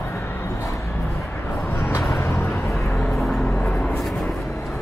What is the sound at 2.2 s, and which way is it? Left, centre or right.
Vehicle, left.